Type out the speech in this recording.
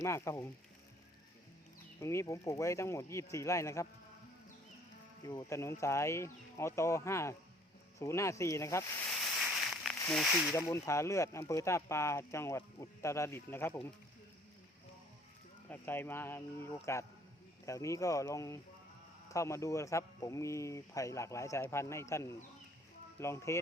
มากครับผม ตรงนี้ผมปลูกไว้ทั้งหมด 24 ไร่นะครับ อยู่ถนนสายอต5054 นะครับ หมู่ 4 ตำบลผาเลือด อำเภอท่าปา จังหวัดอุตรดิตถ์นะครับผม ถ้าใครมามีโอกาสแถวนี้ก็ลองเข้ามาดูนะครับ ผมมีไผ่หลากหลายสายพันธุ์ให้ท่านลองเทส